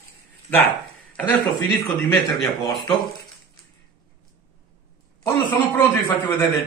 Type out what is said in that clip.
Dai, adesso finisco di metterli a posto. Quando sono pronti vi faccio vedere il